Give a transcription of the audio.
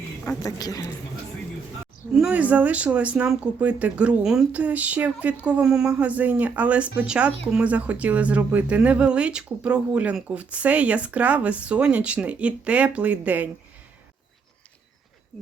Отакі. Ну і залишилось нам купити ґрунт ще в квітковому магазині, але спочатку ми захотіли зробити невеличку прогулянку в цей яскравий, сонячний і теплий день.